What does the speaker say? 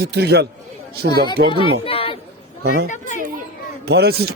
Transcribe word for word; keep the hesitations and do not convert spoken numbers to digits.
Gel. Şurada gördün mü? Aha. Paraşüt.